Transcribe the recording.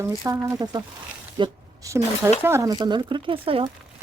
싹 해서 몇십 년 다육생활 하면서 늘 그렇게 했어요.